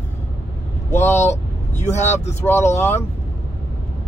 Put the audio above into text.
While you have the throttle on.